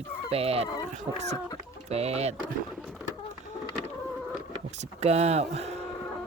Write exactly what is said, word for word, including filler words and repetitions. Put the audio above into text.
แปดหกสิบแปด หกสิบเก้า